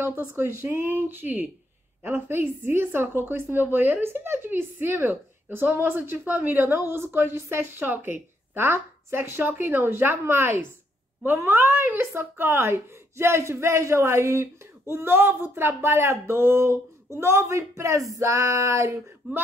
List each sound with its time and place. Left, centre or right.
0.4 s a woman's voice: right
19.2 s a woman's voice: right